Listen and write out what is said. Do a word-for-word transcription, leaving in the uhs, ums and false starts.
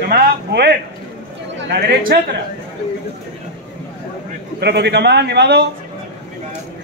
Más, bueno. La derecha atrás. Otro poquito más, animado.